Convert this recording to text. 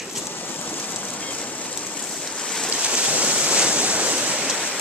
(no speech)